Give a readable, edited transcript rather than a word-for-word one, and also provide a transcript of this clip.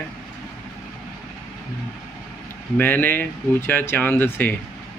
मैंने पूछा चांद से।